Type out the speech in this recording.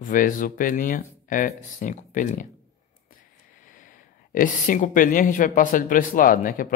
Vezes o P' é 5P'. Esse 5P' a gente vai passar ele para esse lado, né? Que é para